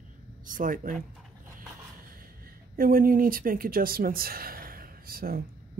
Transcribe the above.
slightly. And when you need to make adjustments. So.